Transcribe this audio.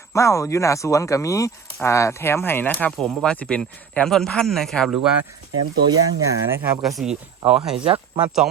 มาเอาอยู่หน้าสวนก็มี แถมให้นะครับผมบ่ว่าสิเป็นแถมต้นพันธุ์นะครับ หรือว่าแถมตัวอย่างหญ้านะครับก็สิเอาให้จักมัดสอง